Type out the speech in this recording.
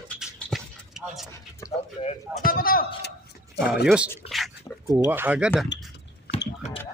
Ayos. Kuha kagad ah.